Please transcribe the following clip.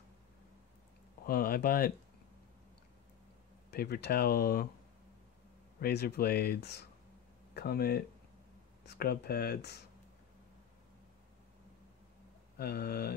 Well, I bought paper towel, razor blades, Comet, scrub pads.